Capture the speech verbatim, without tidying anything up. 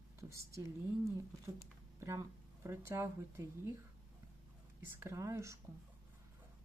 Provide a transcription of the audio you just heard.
Товсті лінії. Отут прям протягуйте їх із краюшку.